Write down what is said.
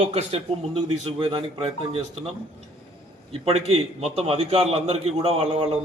ఒక్క స్టెప్ ముందుకు తీసుకుపోయేదానికి ప్రయత్నం చేస్తున్నాం. ఇప్పటికీ మొత్తం అధికారులందరికీ కూడా వాళ్ళ వాళ్ళ.